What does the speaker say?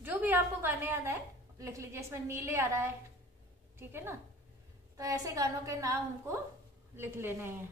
जो भी आपको गाने याद आए लिख लीजिए। इसमें नीले आ रहा है, ठीक है ना, तो ऐसे गानों के नाम हमको लिख लेने हैं।